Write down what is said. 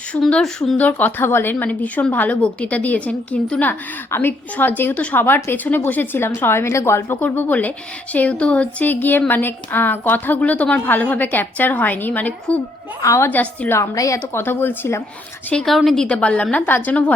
সুন্দর সুন্দর কথা বলেন, মানে ভীষণ ভালো বক্তৃতা দিয়েছেন। কিন্তু না, আমি যেহেতু সবার পেছনে বসেছিলাম, সবাই মিলে গল্প করব বলে, সেহেতু হচ্ছে গিয়ে মানে কথাগুলো তোমার ভালোভাবে ক্যাপচার হয়নি, মানে খুব আওয়াজ আসছিল, আমরাই এত কথা বলছিলাম, সেই কারণে দিতে পারলাম না, তার জন্য।